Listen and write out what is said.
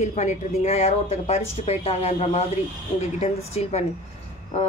Feel பண்ணிட்டு இருந்தீங்கன்னா, யாரோ ஒருத்தங்க பறிச்சுட்டு போயிட்டாங்கன்ற மாதிரி உங்ககிட்ட இருந்து ஸ்டீல் பண்ணி.